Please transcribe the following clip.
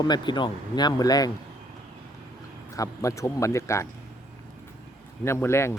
แม่พี่น้องยามมื้อแลง ครับมาชมบรรยากาศ ยามมื้อแลง